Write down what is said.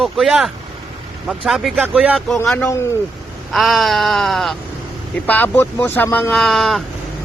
Kuya, magsabi ka, kuya, kung anong ipaabot mo sa mga.